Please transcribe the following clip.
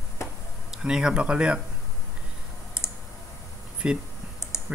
อันนี้ครับเราก็เลือก fit.